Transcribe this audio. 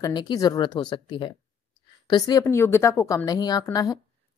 करने की जरूरत हो सकती है। तो इसलिए अपनी योग्यता को कम नहीं आंकना है।